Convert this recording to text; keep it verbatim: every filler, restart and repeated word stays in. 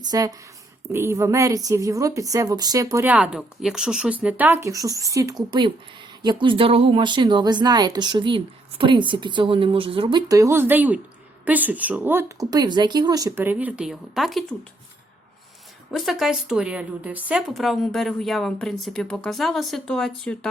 Це і в Америці, і в Європі це взагалі порядок. Якщо щось не так, якщо сусід купив якусь дорогу машину, а ви знаєте, що він, в принципі, цього не може зробити, то його здають. Пишуть, що от купив, за які гроші, перевірте його. Так і тут. Ось така історія, люди. Все по правому берегу я вам, в принципі, показала ситуацію.